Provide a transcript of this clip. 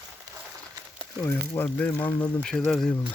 O yok var. Benim anladığım şeyler değil bunlar.